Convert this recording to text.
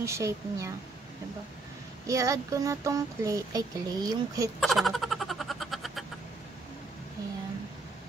Shape niya. Diba? I-add ko na tong clay, ay clay, yung ketchup. Ayan.